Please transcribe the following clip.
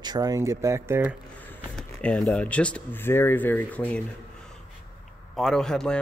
Try and get back there. And just very, very clean. Auto headlamp.